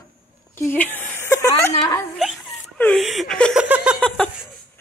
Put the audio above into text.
Que Ah, nada.